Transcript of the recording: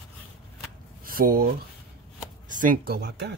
4, cinco. I got.